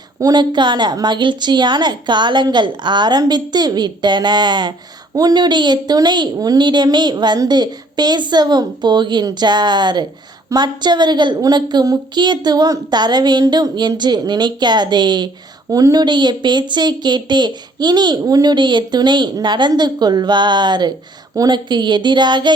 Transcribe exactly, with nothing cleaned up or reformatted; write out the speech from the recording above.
உனக்கான மகிழ்ச்சியான காலங்கள் ஆரம்பித்து விட்டன. உன்னுடைய துணை உன்னிடமே வந்து பேசவும் போகின்றார். மற்றவர்கள் உனக்கு முக்கியத்துவம் தர வேண்டும் என்று நினைக்காதே. உன்னுடைய பேச்சை கேட்டே இனி உன்னுடைய துணை நடந்து கொள்வார். உனக்கு எதிராக.